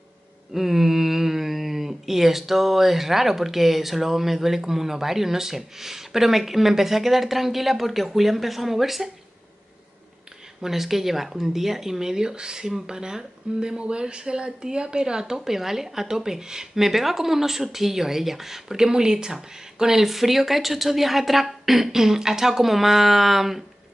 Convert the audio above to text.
Y esto es raro porque solo me duele como un ovario, no sé. Pero me empecé a quedar tranquila porque Julia empezó a moverse. Bueno, es que lleva un día y medio sin parar de moverse la tía, pero a tope, ¿vale? A tope. Me pega como unos sustillos ella, porque es muy lista. Con el frío que ha hecho estos días atrás, ha estado como más.